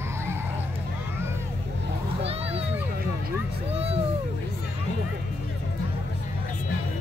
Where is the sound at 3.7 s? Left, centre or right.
Right.